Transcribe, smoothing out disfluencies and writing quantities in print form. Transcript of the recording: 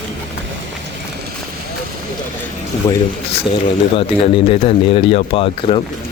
வைரம் சார் வந்து பார்த்தீங்கன்னா இன்றைய தான் நேரடியாக பார்க்குறோம்.